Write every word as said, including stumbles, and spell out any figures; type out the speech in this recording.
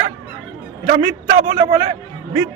এটা মিথ্যা বলে বলে।